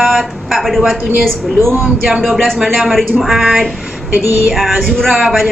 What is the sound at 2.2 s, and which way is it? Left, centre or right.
A woman's voice, centre.